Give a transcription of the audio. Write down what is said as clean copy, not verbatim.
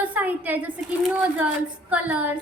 साहित्य आहे, जसं की नोझल्स, कलर्स.